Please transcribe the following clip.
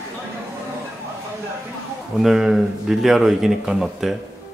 오늘 릴리아로 이기니까 어때?